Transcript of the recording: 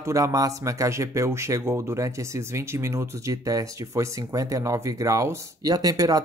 Temperatura máxima que a GPU chegou durante esses 20 minutos de teste foi 59 graus e a temperatura